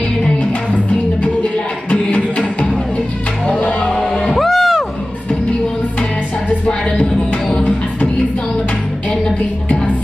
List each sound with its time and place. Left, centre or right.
1.9 s music: left
3.9 s music: centre
6.6 s music: left